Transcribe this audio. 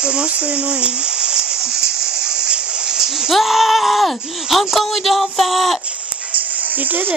But mostly annoying. Ah! I'm going down fat! You did it.